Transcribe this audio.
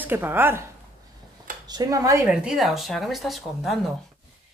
Que pagar. Soy mamá divertida, o sea, ¿qué me estás contando?